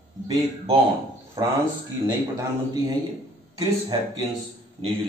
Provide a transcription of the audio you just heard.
बेकबॉन France की नई प्रधानमंत्री हैं ये। Chris हैपकिंस New Zealand.